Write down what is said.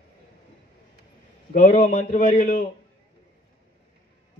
గౌరవ మంత్రివర్యులు.